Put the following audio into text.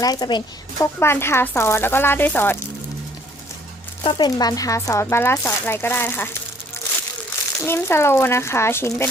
แรกจะเป็นพวก bun ทาซอสแล้วก็ราดด้วยซอส ก็เป็น bun ทาซอส bun ราดซอสอะไรก็ได้นะคะ นิ่ม slow นะคะ ชิ้นเป็น